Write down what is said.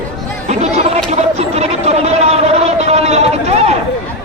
ఇటు చివరికి వచ్చి తిరిగి 94 అడుగుల దూరాన్ని లాగితే.